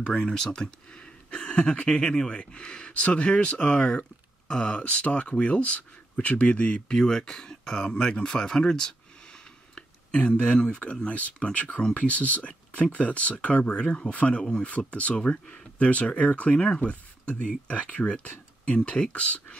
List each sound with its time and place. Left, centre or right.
0.2 s speech: centre
6.9 s speech: centre